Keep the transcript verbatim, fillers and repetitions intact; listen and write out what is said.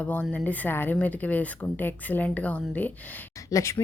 బాగుందండి. శారీ మీదకి వేసుకుంటే ఎక్సలెంట్గా ఉంది. లక్ష్మీ.